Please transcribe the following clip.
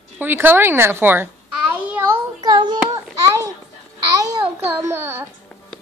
What are you coloring that for? Ayo, come.